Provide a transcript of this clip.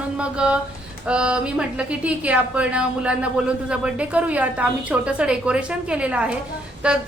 म्हणून मग मी म्हटलं की ठीक आहे, आपण मुलांना बोलवून तुझा बर्थडे करूया. तर आम्ही छोटंसं डेकोरेशन केलेलं आहे. तर.